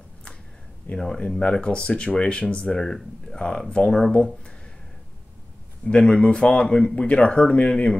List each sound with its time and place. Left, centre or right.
0.9 s speech: centre
1.5 s speech: centre
5.9 s speech: left